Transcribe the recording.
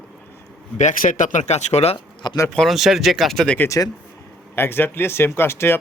Back সাইডটা আপনার কাজ করা। আপনার ফ্রন্ট সাইড যে কাজটা দেখেছেন, এক্স্যাক্টলি সেম কাজটাই।